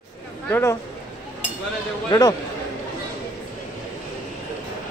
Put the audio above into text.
Dodo. Dodo.